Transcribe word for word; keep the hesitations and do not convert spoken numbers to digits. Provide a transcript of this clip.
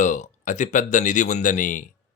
అతిపెద్ద నిధి ఉందని.